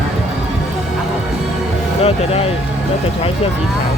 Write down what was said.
น่าจะใช้เสื้อสีขาว